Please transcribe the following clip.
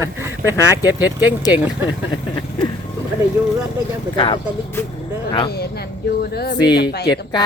ไปหาเก็บเห็ดเก่ง บ่ได้อยู่เรือนได้ยังไป ครับ แต่ดึกๆเด้อ เอา นั่นอยู่เด้อ 479